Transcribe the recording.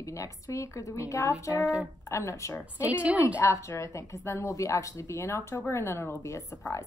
Maybe next week or the week after. I'm not sure. Maybe Stay tuned. The week after, I think, because then we'll be actually be in October and then it'll be a surprise.